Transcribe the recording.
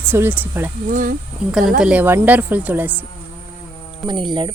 ತುಳಸಿ ಪಳ ಇಂಕಲ್ನ ತುಲೆ wonderful ತುಳಸಿ. ಮನೆ ಇಲ್ಲಡು.